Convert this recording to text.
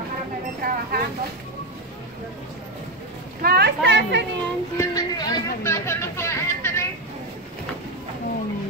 Cámara me ve trabajando. Bye, Stephanie.